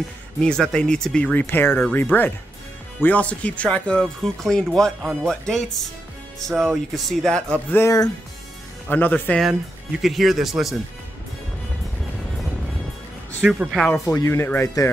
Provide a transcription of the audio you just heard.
means that they need to be repaired or rebred. We also keep track of who cleaned what on what dates. So you can see that up there. Another fan. You could hear this, listen. Super powerful unit right there.